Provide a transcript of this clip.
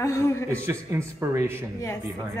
It's just inspiration behind.